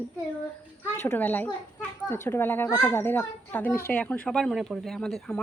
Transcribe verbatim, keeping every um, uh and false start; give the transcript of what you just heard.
ছোটোবেলায়। তো ছোটোবেলাকার কথা যাদের তাদের নিশ্চয়ই এখন সবার মনে পড়বে। আমাদের আমার।